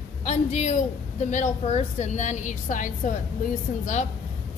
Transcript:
Undo the middle first and then each side so it loosens up.